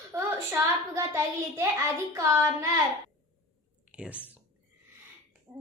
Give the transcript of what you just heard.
షార్ప్గా తగిలితే అది కార్నర్. ఎస్.